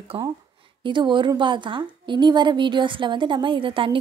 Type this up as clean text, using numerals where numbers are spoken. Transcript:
இருக்கோம். இது 1 ரூபா தான். இனி வர வீடியோஸில் வந்து நம்ம இதை தண்ணி.